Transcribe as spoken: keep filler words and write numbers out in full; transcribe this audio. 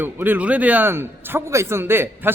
우리 룰에 대한 착오가 있었는데 다시.